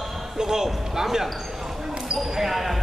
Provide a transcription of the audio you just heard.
6號攬人。